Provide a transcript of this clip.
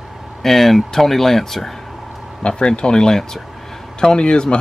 And Tony Lancer, my friend Tony Lancer. Tony is my